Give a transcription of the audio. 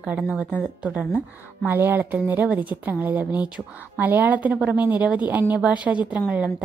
കടന്നുവന്നത്. തുടർന്ന് മലയാളത്തിൽ നിരവധി ചിത്രങ്ങളിൽ അഭിനയിച്ചു. മലയാളത്തിനു പുറമെ നിരവധി അന്യഭാഷാ ചിത്രങ്ങളിലും.